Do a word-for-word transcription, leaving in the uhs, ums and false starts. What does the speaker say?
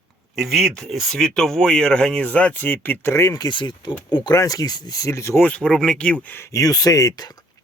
Від Світової організації підтримки сіль- українських сільгоспвиробників USAID.